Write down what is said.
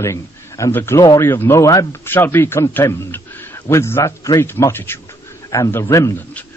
And the glory of Moab shall be contemned with that great multitude, and the remnant.